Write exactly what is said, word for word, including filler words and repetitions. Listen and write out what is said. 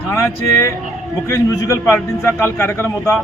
ठाण्याचे मुकेश म्युझिकल पार्टींचा काल कार्यक्रम होता.